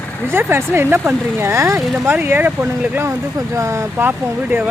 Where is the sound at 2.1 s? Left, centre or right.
Right.